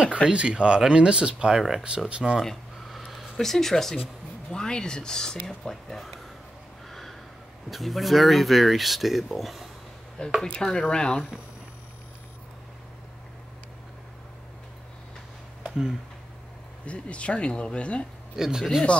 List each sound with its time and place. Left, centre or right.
0.0 s speech: centre
2.4 s a sound: centre
3.3 s speech: centre
6.9 s a sound: centre
7.7 s speech: centre
10.4 s speech: centre
16.8 s speech: left
18.3 s speech: centre